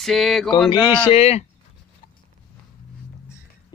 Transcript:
Con Guille.